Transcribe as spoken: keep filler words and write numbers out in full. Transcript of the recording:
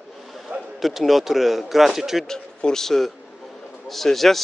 Toute notre gratitude pour ce, ce geste.